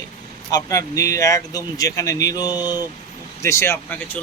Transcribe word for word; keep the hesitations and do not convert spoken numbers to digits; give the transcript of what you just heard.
আপনার একদম যেখানে নীরব দেশে আপনাকে চলে।